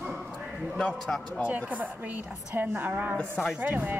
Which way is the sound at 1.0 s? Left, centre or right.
Centre.